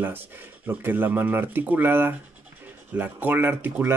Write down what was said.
Lo que es la mano articulada, la cola articulada.